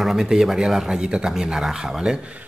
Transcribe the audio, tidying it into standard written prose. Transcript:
Normalmente llevaría la rayita también naranja, ¿vale?